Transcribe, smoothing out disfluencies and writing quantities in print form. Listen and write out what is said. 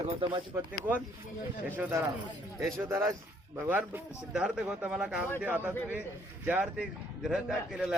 गौतमाची पत्नी कोण? यशोधरा. यशोधरा भगवान सिद्धार्थ गौतमाला काय म्हणते, आता तुम्ही ज्या अर्थी ग्रहत्याग केलेला.